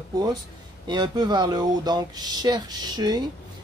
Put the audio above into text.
Pouce et un peu vers le haut. Donc, cherchez.